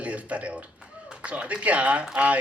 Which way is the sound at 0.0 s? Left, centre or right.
Right.